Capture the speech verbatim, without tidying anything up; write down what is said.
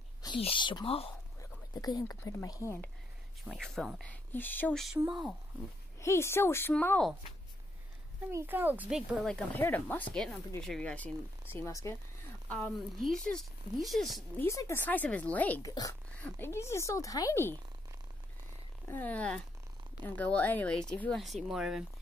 He's small. Look, look at him compared to my hand. It's my phone. He's so small. He's so small. I mean, he kind of looks big, but like compared to Musket, I'm pretty sure you guys seen see Musket. Um, he's just, he's just, he's like the size of his leg. Like he's just so tiny. Uh, I go, well, anyways, if you want to see more of him,